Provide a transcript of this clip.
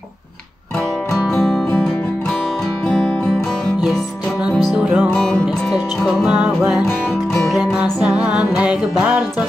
Jest to nad Bzurą miasteczko małe, które ma zamek bardzo